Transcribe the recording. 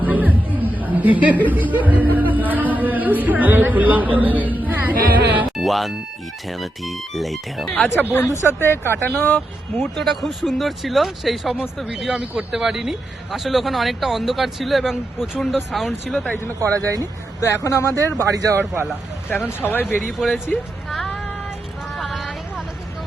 খুললাম কেন? One eternity later. আচ্ছা, বন্ধুর সাথে কাটানো মুহূর্তটা খুব সুন্দর ছিল, সেই সমস্ত ভিডিও আমি করতে পারিনি। আসলে ওখানে অনেকটা অন্ধকার ছিল এবং প্রচণ্ড সাউন্ড ছিল, তাই জন্য করা যায়নি। তো এখন আমাদের বাড়ি যাওয়ার পালা। তো এখন সবাই বেরিয়ে পড়েছি। সবাই অনেক ভালো থেকো।